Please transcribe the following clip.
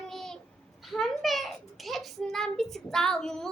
Pembe hepsinden bir tık daha uyumlu.